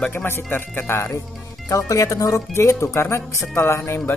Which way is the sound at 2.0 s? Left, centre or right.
Left.